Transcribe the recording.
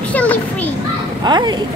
Actually free. Ay,